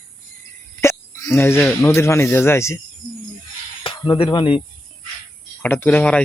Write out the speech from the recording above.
এই যে নদীর পানি যে যাইছে, নদীর পানি হঠাৎ করে।